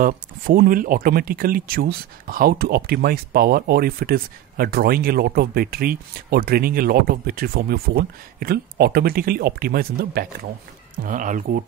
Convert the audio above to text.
Phone will automatically choose how to optimize power, or if it is drawing a lot of battery or draining a lot of battery from your phone, it will automatically optimize in the background. I'll go